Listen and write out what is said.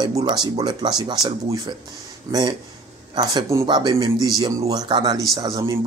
Boul paske bòlèt la se pa sèl pou li fèt. Men afè pou nou pa bay menm dezyèm lo a kanalis la zanmi m.